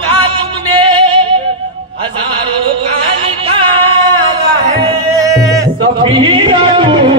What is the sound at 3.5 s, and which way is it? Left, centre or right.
Music, centre.